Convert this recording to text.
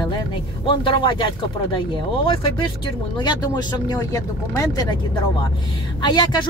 Зелений. Он дрова дядько продає. Ой, хоч би ж в тюрму. Ну я думаю, що в нього є документи на ті дрова. А я кажу.